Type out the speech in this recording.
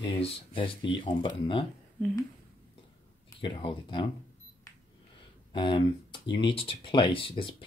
Is there's the on button there. You got to hold it down. You need to place, there's